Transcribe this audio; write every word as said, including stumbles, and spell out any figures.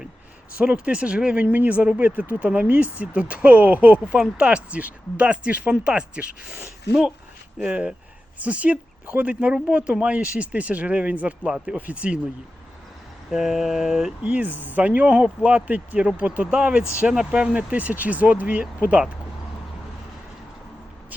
сорок тисяч гривень мені заробити тут на місці, то, то fantastisch, das ist fantastisch. Ну, е, сусід ходить на роботу, має шість тисяч гривень зарплати офіційної. Е, і за нього платить роботодавець ще, напевне, тисячі зо дві податку.